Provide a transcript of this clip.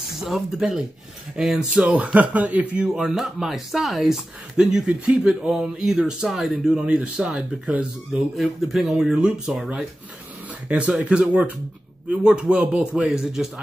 Of the belly. And so if you are not my size, then you could keep it on either side and do it on either side, because depending on where your loops are, right? And so, because it worked well both ways. It just,